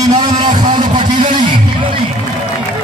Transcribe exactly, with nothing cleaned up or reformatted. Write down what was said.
نال ذرا خالد بھٹی دے لئی۔